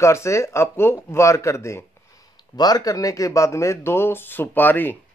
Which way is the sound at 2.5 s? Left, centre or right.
Left.